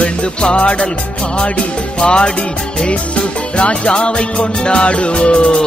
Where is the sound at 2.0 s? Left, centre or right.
Left.